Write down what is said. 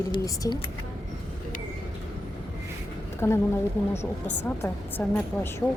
200. Тканину навіть не можу описати. Це не плащовка.